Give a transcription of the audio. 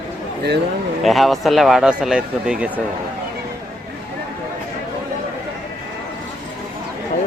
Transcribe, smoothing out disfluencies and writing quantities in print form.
ఏహ వస్తలే, వాడు వస్తలే, ఎత్తుకు దిగేసి.